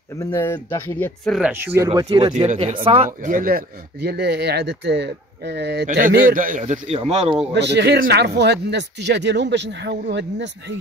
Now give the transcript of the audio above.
من الداخلية تسرع شوية الوتيره ديال الإحصاء ديال اعاده التعمير، اعاده الاعمار، باش غير نعرفوا هاد الناس الاتجاه ديالهم، باش نحاولوا هاد الناس نحيدوا.